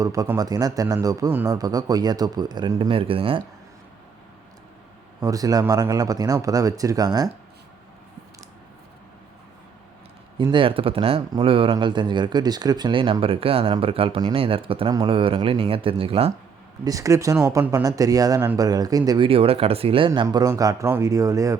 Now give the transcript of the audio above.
ஒரு பக்கம் பார்த்திங்கன்னா தென்னந்தோப்பு, இன்னொரு பக்கம் கொய்யாத்தோப்பு, ரெண்டுமே இருக்குதுங்க. ஒரு சில மரங்கள்லாம் பார்த்திங்கன்னா இப்போ தான் வச்சுருக்காங்க. இந்த இடத்த பற்றின முழு விவரங்கள் தெரிஞ்சுக்கிறதுக்கு டிஸ்கிரிப்ஷன்லேயே நம்பர் இருக்குது. அந்த நம்பருக்கு கால் பண்ணிங்கன்னா இந்த இடத்த பற்றின முழு விவரங்களையும் நீங்கள் தெரிஞ்சுக்கலாம். டிஸ்கிரிப்ஷன் ஓப்பன் பண்ண தெரியாத நண்பர்களுக்கு இந்த வீடியோவோட கடைசியில் நம்பரும் காட்டுறோம். வீடியோவிலேயே.